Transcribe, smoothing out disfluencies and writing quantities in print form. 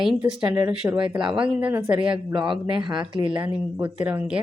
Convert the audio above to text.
9th ಸ್ಟ್ಯಾಂಡರ್ಡಿಗೆ ಶುರುವಾಯ್ತಲ್ಲ, ಆವಾಗಿಂದ ನಾನು ಸರಿಯಾಗಿ ಬ್ಲಾಗ್ನೇ ಹಾಕಲಿಲ್ಲ, ನಿಮ್ಗೆ ಗೊತ್ತಿರೋ ಹಂಗೆ.